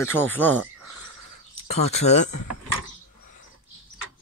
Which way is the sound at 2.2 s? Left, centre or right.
Left.